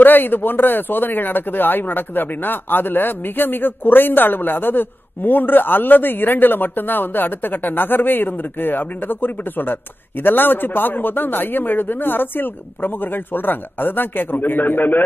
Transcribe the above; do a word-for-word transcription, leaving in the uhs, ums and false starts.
முறை இது போன்ற சோதனைகள் நடக்குது, ஆய்வு நடக்குது அப்படின்னா அதுல மிக மிக குறைந்த அளவுல, அதாவது மூன்று அல்லது இரண்டுல மட்டும்தான் வந்து அடுத்த கட்ட நகர்வே இருந்திருக்கு அப்படின்றத குறிப்பிட்டு சொல்றாரு. இதெல்லாம் வச்சு பார்க்கும்போது தான் அந்த ஐயம் எழுதுன்னு அரசியல் பிரமுகர்கள் சொல்றாங்க. அதை தான் கேட்கிறோம்.